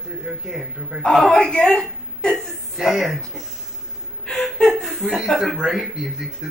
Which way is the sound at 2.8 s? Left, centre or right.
Centre.